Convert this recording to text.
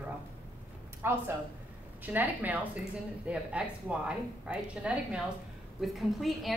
Also, genetic males, so they have XY, right? Genetic males with complete